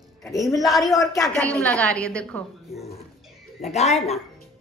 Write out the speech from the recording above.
Cream ला रही और क्या कर क्रीम लगा रही है, देखो। लगाए ना।